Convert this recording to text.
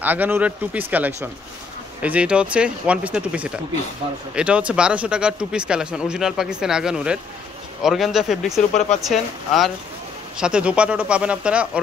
আগানুরের two piece collection. এই যে এটা হচ্ছে ওয়ান পিস না টু পিস? এটা হচ্ছে 1200 টাকার two piece collection, original Pakistan আগানুরের organza ফেব্রিক্সের উপরে পাচ্ছেন, আর সাথে দোপাট্টাও পাবেন আপনারা।